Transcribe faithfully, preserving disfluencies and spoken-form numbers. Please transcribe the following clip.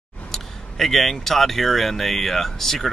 Hey gang, Todd here in a uh, secret.